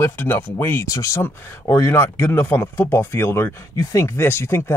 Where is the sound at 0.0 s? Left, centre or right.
Left.